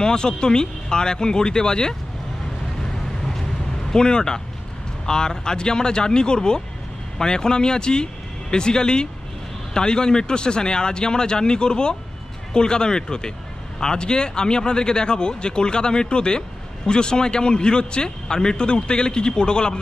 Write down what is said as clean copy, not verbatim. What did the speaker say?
মহাসপ্তমী, আর এখন ঘড়িতে বাজে 15টা। আর আজকে আমরা জার্নি করব, মানে এখন আমি আছি বেসিক্যালি টালিগঞ্জ মেট্রো স্টেশনে, আর আজকে আমরা জার্নি করব কলকাতা মেট্রোতে। আর আজকে আমি আপনাদেরকে দেখাবো যে কলকাতা মেট্রোতে পুজোর সময় কেমন ভিড় হচ্ছে, আর মেট্রোতে উঠতে গেলে কী কী প্রোটোকল।